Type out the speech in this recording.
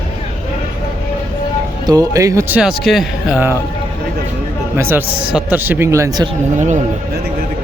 তো এই হচ্ছে আজকে মেসার্স সাত্তার শিপিং লাইন্সের।